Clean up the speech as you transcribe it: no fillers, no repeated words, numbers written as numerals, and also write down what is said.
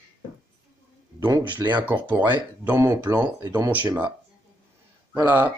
Donc, je l'ai incorporé dans mon plan et dans mon schéma. Voilà.